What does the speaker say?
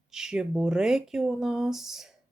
Чебуреки у нас.